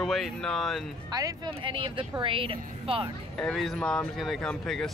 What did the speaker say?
We're waiting on. I didn't film any of the parade. Fuck. Evie's mom's gonna come pick us